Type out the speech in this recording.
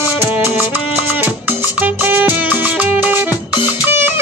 (no speech)